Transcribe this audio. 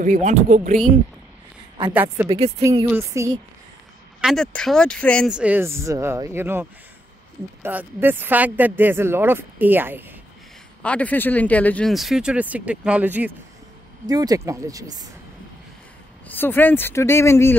We want to go green, and that's the biggest thing you will see. And the third, friends, is, this fact that there's a lot of AI, artificial intelligence, futuristic technologies, new technologies. So friends, today when we